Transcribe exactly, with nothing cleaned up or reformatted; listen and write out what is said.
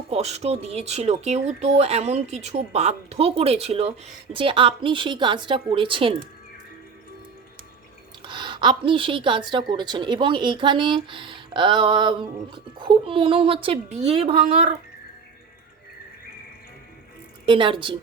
কষ্ট দিয়েছিল, কেউ তো এমন কিছু বাধ্য করেছিল যে আপনি সেই কাজটা করেছেন, আপনি সেই কাজটা করেছেন। এবং এইখানে খুব মনে হচ্ছে বিয়ে ভাঙার এনার্জি।